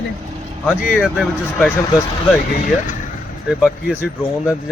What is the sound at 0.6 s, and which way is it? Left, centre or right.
Speech, centre.